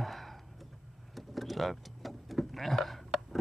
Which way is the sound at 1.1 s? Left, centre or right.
Centre.